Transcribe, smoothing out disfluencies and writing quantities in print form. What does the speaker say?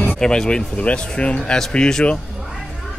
Everybody's waiting for the restroom as per usual.